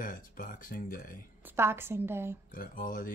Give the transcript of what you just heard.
Yeah, it's Boxing Day. It's Boxing Day. Got all of